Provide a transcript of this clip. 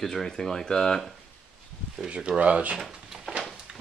Or anything like that. There's your garage.